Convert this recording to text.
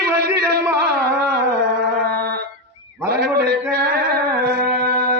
வந்திடம்மா வரம் கொடுக்க.